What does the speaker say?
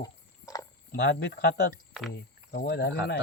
भात बीत खातात ते, सवय झाली नाही.